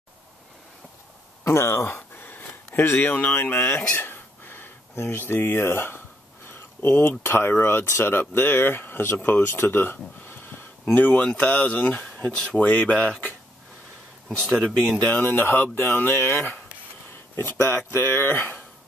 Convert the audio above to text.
Now, here's the 09 Max. There's the old tie rod set up there, as opposed to the new 1000. It's way back. Instead of being down in the hub down there, it's back there.